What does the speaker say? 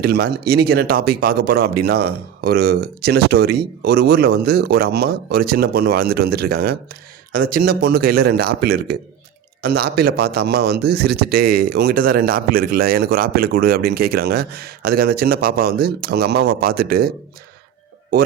Gentleman. இன்றைக்கி என்ன topic பார்க்க போகிறோம் அப்படின்னா, ஒரு சின்ன ஸ்டோரி. ஒரு ஊரில் வந்து ஒரு அம்மா ஒரு சின்ன பொண்ணு வாழ்ந்துட்டு வந்துட்டுருக்காங்க. அந்த சின்ன பொண்ணு கையில் 2 ஆப்பிள் இருக்குது. அந்த ஆப்பிளை பார்த்த அம்மா வந்து சிரிச்சுட்டே, உங்ககிட்ட தான் 2 ஆப்பிள் இருக்குல்ல, எனக்கு ஒரு ஆப்பிளை கொடு அப்படின்னு கேட்குறாங்க. அதுக்கு அந்த சின்ன பாப்பா வந்து அவங்க அம்மாவை பார்த்துட்டு, ஒரு